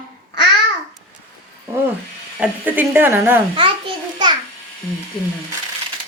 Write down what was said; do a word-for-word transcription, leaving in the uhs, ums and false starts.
ఓ, అది తింటానా? తింటా. తిన్నాను.